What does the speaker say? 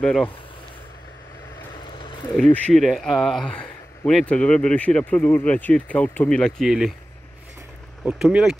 Un ettaro dovrebbe riuscire a produrre circa 8.000 kg. 8.000